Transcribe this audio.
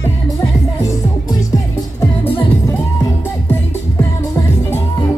Bam-a-lam, and she's always ready. Bam-a-lam, oh, ready, bam-a-lam, oh.